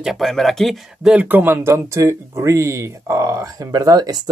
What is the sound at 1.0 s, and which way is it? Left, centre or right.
Speech, right.